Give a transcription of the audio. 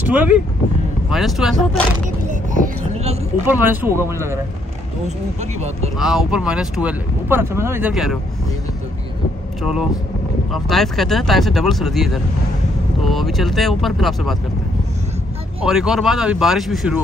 2 अभी -2 ऐसा होता है, ऊपर -2 होगा मुझे लग रहा है। तो ऊपर की बात करो। हाँ ऊपर -2 है ऊपर। अच्छा मैं इधर कह रहे हो। चलो हम ताइफ कहते हैं, ताइफ से डबल सर्दी है इधर। तो अभी चलते हैं ऊपर, फिर आपसे बात करते हैं। और एक और बात, अभी बारिश भी शुरू।